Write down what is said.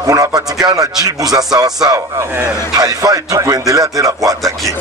Kunapatikana jibu za sawasawa, haifai tu kuendelea tena kuattaquer.